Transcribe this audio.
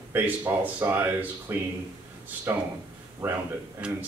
Baseball size, clean stone, rounded. And